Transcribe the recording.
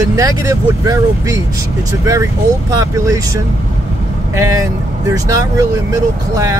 The negative with Vero Beach, it's a very old population, and there's not really a middle class.